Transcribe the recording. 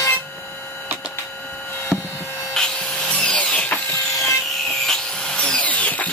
(no speech)